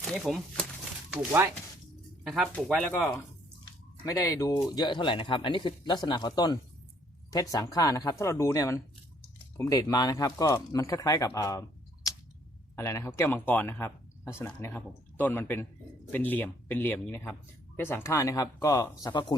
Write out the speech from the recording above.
นี่ผม ปลูกไว้ นะครับปลูกไว้แล้วก็ ไม่ได้ดูเยอะเท่าไหร่นะครับ อันนี้คือลักษณะของต้น เพชรสังฆานะครับ ถ้าเราดูเนี่ยมัน ผมเด็ดมานะครับ ก็มันคล้ายๆกับ อะไรนะครับ แก้วมังกรนะครับ ลักษณะนะครับผมต้นมันเป็นเหลี่ยมเป็นเหลี่ยมอย่างนี้นะครับ เพชรสังฆานะครับ ก็สรรพคุณ